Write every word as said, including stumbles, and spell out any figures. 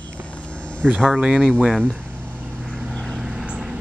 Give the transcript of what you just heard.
There's hardly any wind.